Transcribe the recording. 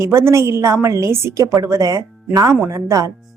நிபந்தனை இல்லாமல் நேசிக்கப்படுவதை நாம் உணர்ந்தால்.